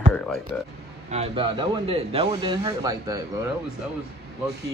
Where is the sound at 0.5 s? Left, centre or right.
Centre.